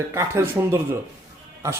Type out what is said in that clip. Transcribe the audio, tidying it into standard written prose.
কাঠের সৌন্দর্য।